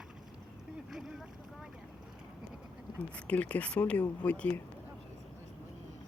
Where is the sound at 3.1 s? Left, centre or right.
Centre.